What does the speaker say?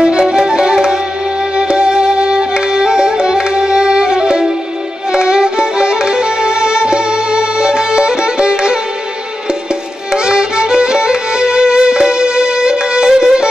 (no speech)